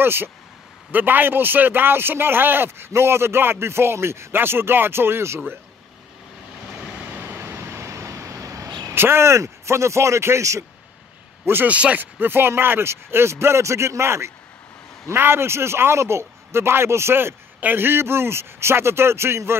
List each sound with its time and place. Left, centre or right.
0.0 s a man's voice: right
7.3 s a sound: right
8.9 s a man's voice: right
11.6 s a man's voice: right
12.2 s a man's voice: right